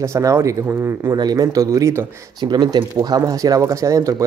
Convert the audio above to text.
La zanahoria, que es un alimento durito, simplemente empujamos hacia la boca hacia adentro.